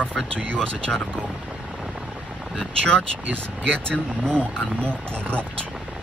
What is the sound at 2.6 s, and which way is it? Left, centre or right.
Speech, left.